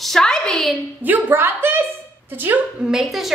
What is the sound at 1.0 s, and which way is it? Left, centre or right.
A woman's voice, right.